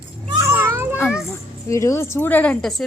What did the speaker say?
అమ్మ వీడు చూడడంట.